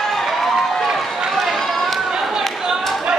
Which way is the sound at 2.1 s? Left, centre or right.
Centre.